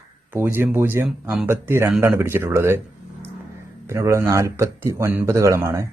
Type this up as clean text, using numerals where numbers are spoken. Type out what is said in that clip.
0052 പിടിച്ചിട്ടുള്ളത്. പിന്നെ ഉള്ളത് 49 കളമാണ്.